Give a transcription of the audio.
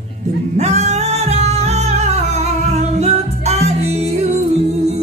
The night I looked at you.